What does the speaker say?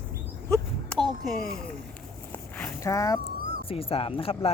ฮึบโอเค ผ่านครับ 43 นะครับ